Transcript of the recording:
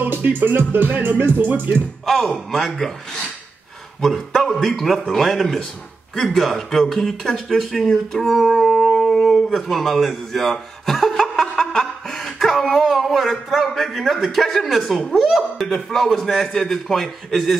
Deep enough to land a missile if you. Oh my gosh. With a throat deep enough to land a missile. Good gosh, go. Can you catch this in your throat? That's one of my lenses, y'all. Come on, what a throat big enough to catch a missile. Woo! The flow is nasty at this point. It's